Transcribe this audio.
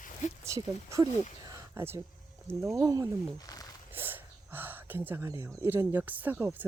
지금 풀이 아주 너무너무 굉장하네요. 이런 역사가 없어.